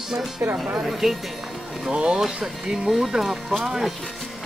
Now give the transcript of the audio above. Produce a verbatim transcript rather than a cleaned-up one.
Mais trabalho. Quem tem? Nossa, que muda, rapaz!